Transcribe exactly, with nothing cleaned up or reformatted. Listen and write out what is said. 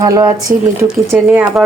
ভালো আছি। মিঠু কিচেনে আবার।